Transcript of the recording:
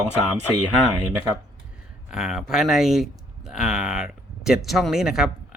3 4 5 เห็นไหมครับ ภายใน 7 ช่องนี้นะครับ